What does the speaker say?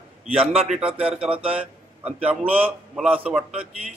यांना डेटा तयार करायचा आहे. आणि त्यामुळं मला असं वाटतं की.